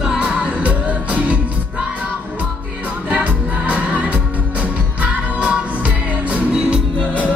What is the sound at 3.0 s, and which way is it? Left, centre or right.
Music, right.